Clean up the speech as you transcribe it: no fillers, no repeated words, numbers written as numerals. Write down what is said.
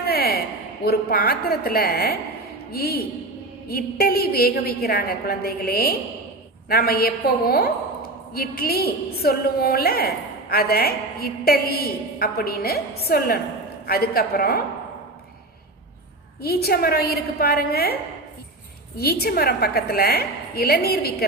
ஒரு பாத்திரத்துல இட்டலி வேக வைக்கிறாங்க குழந்தைகளே. நாம எப்பவும் இட்லி சொல்லுவோம்ல, அத இட்டலி அப்படின்னு சொல்லணும். அதுக்கப்புறம் ஈச்ச மரம் இருக்கு பாருங்க. ஈச்ச மரம் பக்கத்துல இளநீர் விற்கிற.